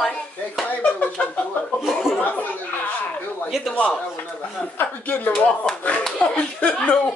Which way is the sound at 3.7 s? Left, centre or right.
Left.